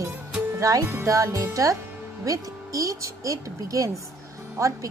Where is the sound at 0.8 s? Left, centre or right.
Right.